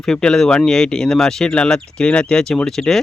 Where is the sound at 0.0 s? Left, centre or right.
Centre.